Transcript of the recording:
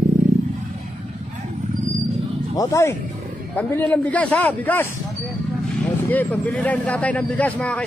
O tay, pambili ng bigas ha, bigas. O sige, pambili lang ni tatay ng bigas mga.